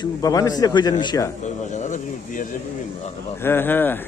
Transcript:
Babaannesi de köydenmiş ya. Köy bacana da bilmiyorum, diğerini bilmiyorum. Akraba. He.